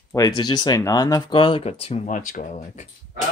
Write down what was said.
Wait, did you say not enough garlic or too much garlic?